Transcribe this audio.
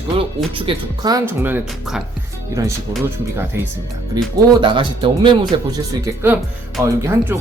우측에 두 칸, 정면에 두 칸 이런 식으로 준비가 되어 있습니다. 그리고 나가실 때 옷매무새 보실 수 있게끔 여기 한쪽.